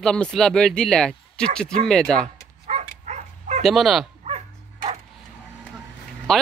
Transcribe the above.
Mısırlar böyle değil de çıt çıt yinmeye da. Değil mi ana?